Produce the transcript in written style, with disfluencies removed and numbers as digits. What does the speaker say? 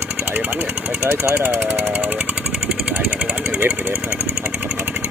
Chạy cái bánh này, mới xới xới ra chạy cho cái bánh cho nhịp thì đẹp thôi.